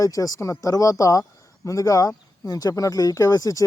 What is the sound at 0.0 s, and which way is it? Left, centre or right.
Speech, left.